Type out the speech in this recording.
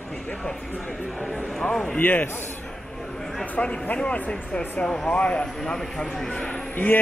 Oh. Yes. It's funny, Panerai seems to sell higher in other countries. Yeah.